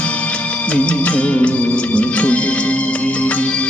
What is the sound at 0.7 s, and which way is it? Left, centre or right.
Music, left.